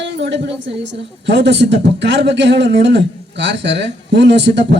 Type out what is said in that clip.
ನೋಡೇ ಬಿಡೋಣ ಸರ್ ಈ ಸಲ. ಹೌದಾ ಸಿದ್ದಪ್ಪ, ಕಾರ್ ಬಗ್ಗೆ ಹೇಳು ನೋಡೋಣ. Car sir? ಹ್ಞೂ ಸಿದ್ದಪ್ಪ.